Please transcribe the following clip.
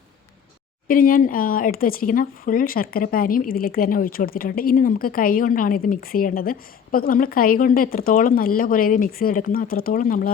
പിന്നെ ഞാൻ എടുത്തു വെച്ചിരിക്കുന്ന ഫുൾ ശർക്കര പാനിയും ഇതിലേക്ക് തന്നെ ഒഴിച്ചു കൊടുത്തിട്ടുണ്ട്. ഇനി നമുക്ക് കൈ കൊണ്ടാണ് ഇത് മിക്സ് ചെയ്യേണ്ടത്. അപ്പോൾ നമ്മൾ കൈ കൊണ്ട് എത്രത്തോളം നല്ലപോലെ ഇത് മിക്സ് ചെയ്തെടുക്കുന്നോ അത്രത്തോളം നമ്മൾ